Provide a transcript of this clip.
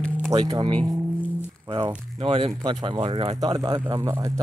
Break on me. Well, no, I didn't punch my monitor. I thought about it, but I'm not. I